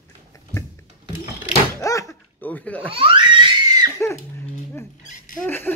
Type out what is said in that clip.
Tubig ka na.